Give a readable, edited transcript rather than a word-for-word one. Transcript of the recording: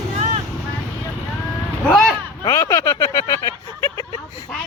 เฮ้ย เอาไปใช้